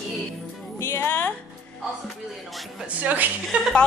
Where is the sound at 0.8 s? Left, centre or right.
Left.